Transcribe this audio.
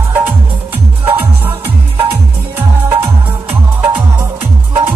(no speech)